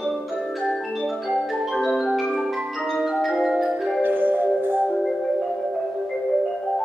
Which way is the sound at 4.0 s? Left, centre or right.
Right.